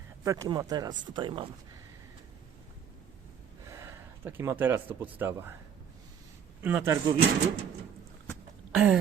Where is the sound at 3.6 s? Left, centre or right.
Centre.